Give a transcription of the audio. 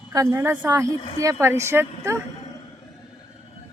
Kannada Sahitya Parishat.